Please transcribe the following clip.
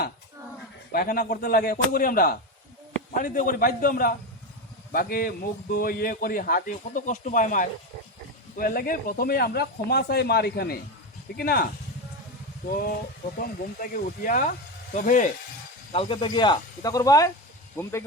পায়খানা করতে লাগে, কই করি আমরা? বাড়িতে করি, বাধ্য আমরা। বাকি মুখ ধুই, ইয়ে করি, হাতে কত কষ্ট পায় মায়। তো এর লাগে প্রথমে আমরা ক্ষমা চাই মার এখানে, ঠিক না? তো প্রথম ঘুম থেকে উঠিয়া সবে কালকে থেকে কিতা করবাই? ঘুম থেকে।